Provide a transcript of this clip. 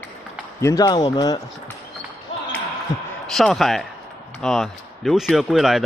迎战我们上海啊留学归来的。